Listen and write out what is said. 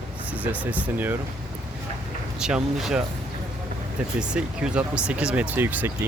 Size sesleniyorum. Çamlıca Tepesi 268 metre yüksekliğinde.